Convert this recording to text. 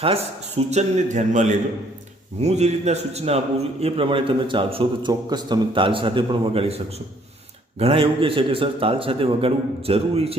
ખાસ સૂચનને ધ્યાનમાં લેજો. હું જે રીતના સૂચના આપું છું એ પ્રમાણે તમે ચાલશો તો ચોક્કસ તમે તાલ સાથે પણ વગાડી શકશો. ઘણા એવું કહે છે કે સર, તાલ સાથે વગાડવું જરૂરી છે.